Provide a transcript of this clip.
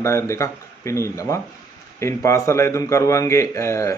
කණ්ඩායම් දෙකක් පෙනී ඉන්නවා. එයින් පාසල් අයදුම්කරුවන්ගේ.